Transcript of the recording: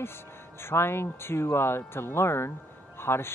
Trying to learn how to.